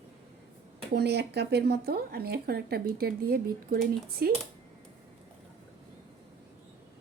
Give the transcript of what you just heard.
0.75 কাপের মতো। আমি এখন একটা বিটার দিয়ে বিট করে নিচ্ছি।